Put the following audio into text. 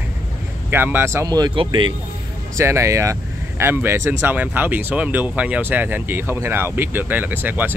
Cam 360 cốp điện. Xe này em vệ sinh xong em tháo biển số em đưa vô khoang giao xe thì anh chị không thể nào biết được đây là cái xe qua sử.